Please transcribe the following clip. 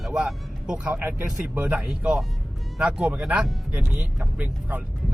แล้วว่าพวกเขา aggressive เบอร์ไหนก็ น่ากลัวเหมือนกันนะ เกมนี้กับเก